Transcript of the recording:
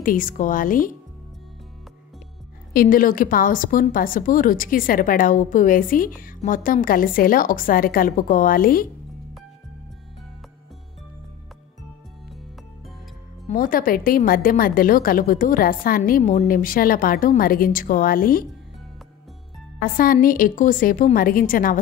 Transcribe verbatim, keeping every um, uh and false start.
తీసుకోవాలి. ఇందులోకి పావు స్పూన్ పసుపు, రుచికి సరిపడా ఉప్పు వేసి మొత్తం కలిసేలా ఒకసారి కలుపుకోవాలి. మూత పెట్టి మధ్య మధ్యలో కలుపుతూ రసాన్ని మూడు నిమిషాల పాటు మరిగించుకోవాలి. రసాన్ని ఎక్కువసేపు మరిగించనవసరం.